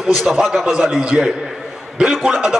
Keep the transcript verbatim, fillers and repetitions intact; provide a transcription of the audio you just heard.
मुस्तफ़ा का मजा लीजिए, बिल्कुल अदब।